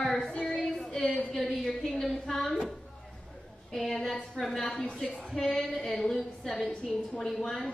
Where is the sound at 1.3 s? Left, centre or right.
Centre.